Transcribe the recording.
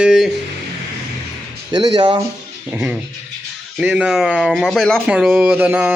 ಎಲ್ಲಿದ್ಯಾ ನೀನು? Mobile off ಮಾಡು ಅದನ್ನು.